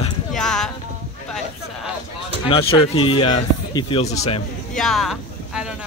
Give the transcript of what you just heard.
Yeah, but I'm not sure if he feels the same. Yeah, I don't know.